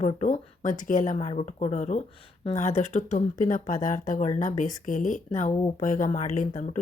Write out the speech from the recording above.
ಬಿಟ್ಟು ಮಜ್ಜಿಗೆ ಎಲ್ಲ ಮಾಡಿಬಿಟ್ಟು ಕೊಡೋರು. ಆದಷ್ಟು ತಂಪಿನ ಪದಾರ್ಥಗಳನ್ನ ಬೇಸಿಗೆಯಲ್ಲಿ ನಾವು ಉಪಯೋಗ ಮಾಡಲಿ ಅಂತಂದ್ಬಿಟ್ಟು.